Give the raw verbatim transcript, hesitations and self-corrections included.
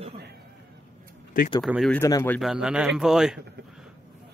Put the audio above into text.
TikTokra megy úgy, de nem vagy benne, nem baj.